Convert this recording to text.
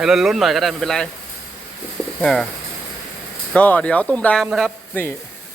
ให้ล้นๆหน่อยก็ได้ไม่เป็นไร ก็เดี๋ยวตุ้มดามนะครับ นี่